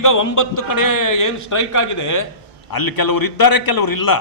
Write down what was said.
ಈಗ 9 ಕಡೆ ಏನು ಸ್ಟ್ರೈಕ್ ಆಗಿದೆ, ಅಲ್ಲಿ ಕೆಲವರು ಇದ್ದಾರೆ, ಕೆಲವರು ಇಲ್ಲ.